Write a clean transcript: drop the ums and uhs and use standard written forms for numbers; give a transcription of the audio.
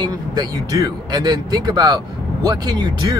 That you do, and then think about what can you do.